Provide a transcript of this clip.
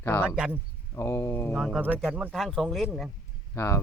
ครับ จังหวัดจันทน์ โอ้ ย้อนเข้าไปจันทน์มันทางสองเลนนะ ครับ